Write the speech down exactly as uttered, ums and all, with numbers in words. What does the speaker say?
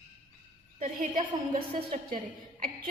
तर हे त्या फंगसचं स्ट्रक्चर आहे. ॲक्च्युअली.